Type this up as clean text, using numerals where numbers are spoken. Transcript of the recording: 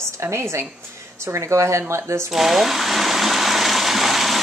Amazing. So we're going to go ahead and let this roll.